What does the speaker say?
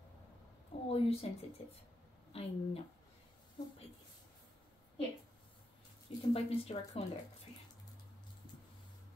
Oh, you're sensitive. I know. No bites. Here. You can bite Mr. Raccoon there for you.